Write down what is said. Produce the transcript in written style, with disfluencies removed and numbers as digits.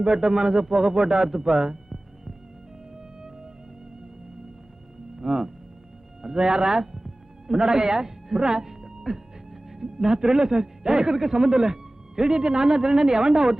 பெட்ட மனச புகை போட்டு ஆத்துப்பா. அடுத்த யாரா? உன்னோட கையா? விட்றா. நான் திருடல சார், எனக்கு அதுக்கு சம்மந்தம் இல்ல. திருடிட்டு நான் தான் திருடேன்னு எவன்டா?